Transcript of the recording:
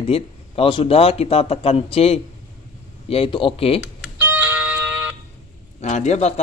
Edit. Kalau sudah, kita tekan C, yaitu OK. Nah, dia bakal